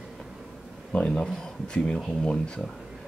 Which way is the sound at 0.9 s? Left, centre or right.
Centre.